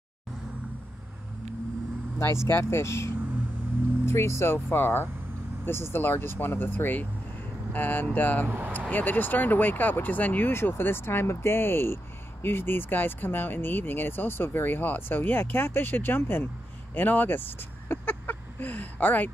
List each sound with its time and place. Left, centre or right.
2.1 s speech: left
8.5 s speech: right
8.9 s speech: left
10.5 s speech: left
17.8 s a sound: left